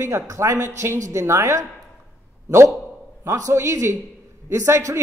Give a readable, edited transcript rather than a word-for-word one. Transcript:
Being a climate change denier? Nope, not so easy. It's actually